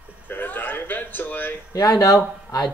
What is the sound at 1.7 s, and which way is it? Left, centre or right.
Speech, left.